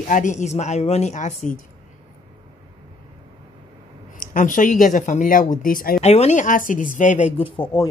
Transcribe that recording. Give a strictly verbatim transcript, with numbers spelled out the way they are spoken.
Adding is my hyaluronic acid. I'm sure you guys are familiar with this. Hyaluronic acid is very, very good for oil.